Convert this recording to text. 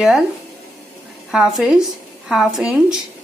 Here half inch, half inch.